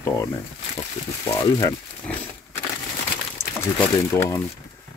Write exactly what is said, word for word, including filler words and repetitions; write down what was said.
Niin ostin nyt vaan yhden. Sitten otin tuohon.